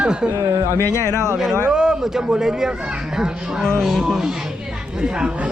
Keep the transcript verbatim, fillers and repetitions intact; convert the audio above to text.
เออเอาเมียใหญ่เนาะเอาเมียน้อย เออมันจะบ่ได้เรียก อืม